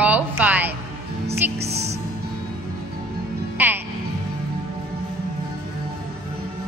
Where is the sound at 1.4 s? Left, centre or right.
Centre.